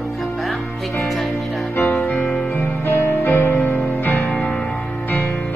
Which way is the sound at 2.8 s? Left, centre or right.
Left.